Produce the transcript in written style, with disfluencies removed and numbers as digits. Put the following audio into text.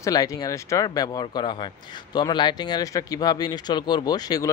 Lighting arrester ব্যবহার করা হয়। তো আমরা লাইটিং অ্যারেস্টার কীভাবে ইনস্টল করব সেগুলো।